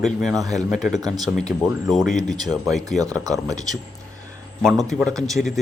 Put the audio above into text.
റോഡിൽ വീണ ഹെൽമറ്റ് എടുക്കാൻ ശ്രമിക്കുമ്പോൾ ലോറിയിടിച്ച് ബൈക്ക് യാത്രക്കാർ മരിച്ചു. മണ്ണുത്തി വടക്കഞ്ചേരി.